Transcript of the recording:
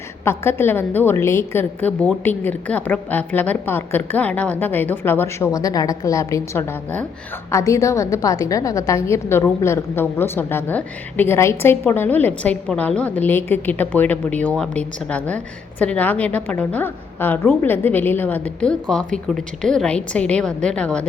பக்கத்தில் வந்து ஒரு லேக் இருக்குது, போட்டிங் இருக்குது, அப்புறம் ஃப்ளவர் பார்க் இருக்குது. ஆனால் வந்து அங்கே ஏதோ ஃப்ளவர் ஷோ வந்து நடக்கலை அப்படின்னு சொன்னாங்க. அதே தான் வந்து பார்த்திங்கன்னா நாங்கள் தங்கியிருந்த ரூமில் இருந்தவங்களும் சொன்னாங்க. நீங்கள் ரைட் சைட் போனாலும் லெஃப்ட் சைட் போனாலும் அந்த லேக்கு கிட்டே போயிட முடியும் அப்படின்னு சொன்னாங்க. சரி, நாங்கள் என்ன பண்ணோன்னா ரூம்லேருந்து வெளியில் வந்துட்டு காஃபி குடிச்சிட்டு ரைட் சைடே வந்து நாங்கள் வந்து.